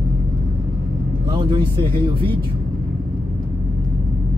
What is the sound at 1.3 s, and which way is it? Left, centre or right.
Speech, centre.